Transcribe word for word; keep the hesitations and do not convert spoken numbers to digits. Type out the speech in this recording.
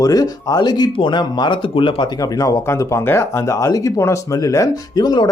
ஒரு அழுகி போன மரத்துக்குள்ள பார்த்தீங்க அப்படின்னா உக்காந்துப்பாங்க. அந்த அழுகி போன ஸ்மெல்லில் இவங்களோட.